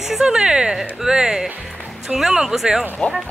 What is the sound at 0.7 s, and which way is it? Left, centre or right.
Speech, centre.